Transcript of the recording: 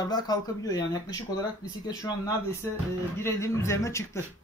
Daha kalkabiliyor. Yani yaklaşık olarak bisiklet şu an neredeyse 1.50'nin üzerine çıktı.